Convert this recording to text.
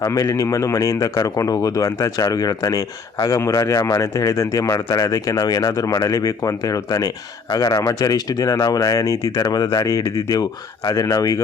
ಆಮೇಲೆ ನಿಮ್ಮನ್ನು ಮನೆಯಿಂದ ಕರ್ಕೊಂಡು ಹೋಗೋದು ಅಂತ ಚಾರುಗೆ ಹೇಳ್ತಾನೆ. ಆಗ ಮುರಾರಿ ಆ ಮಾನ್ಯತೆ ಹೇಳಿದಂತೆ ಮಾಡ್ತಾಳೆ, ಅದಕ್ಕೆ ನಾವು ಏನಾದರೂ ಮಾಡಲೇಬೇಕು ಅಂತ ಹೇಳುತ್ತಾನೆ. ಆಗ ರಾಮಾಚಾರಿ, ಇಷ್ಟು ದಿನ ನಾವು ನ್ಯಾಯ ನೀತಿ ಧರ್ಮದ ದಾರಿ ಹಿಡಿದಿದ್ದೆವು, ಆದರೆ ನಾವು ಈಗ.